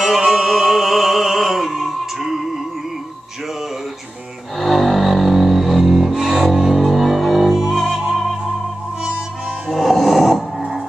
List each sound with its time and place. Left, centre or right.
0.0 s music: centre
4.6 s music: centre
7.5 s music: centre
9.7 s music: centre